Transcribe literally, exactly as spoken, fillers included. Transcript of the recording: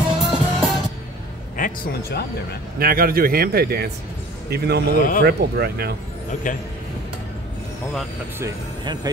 Excellent job there, man. Now I got to do a hand pay dance, even though I'm a little Oh. crippled right now. Okay. Hold on. Let's see. Hand pay.